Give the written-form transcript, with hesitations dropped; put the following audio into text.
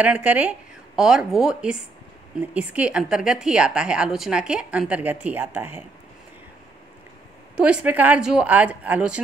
करे, और वो इसके अंतर्गत ही आता है, आलोचना के अंतर्गत ही आता है। तो इस प्रकार जो आज आलोचना।